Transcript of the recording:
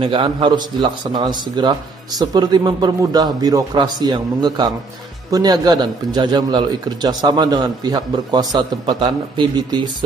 Perniagaan harus dilaksanakan segera seperti mempermudah birokrasi yang mengekang peniaga dan penjajah melalui kerjasama dengan pihak berkuasa tempatan PBT.